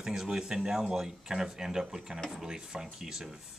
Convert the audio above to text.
Everything is really thin down, well, you kind of end up with kind of really funky sort of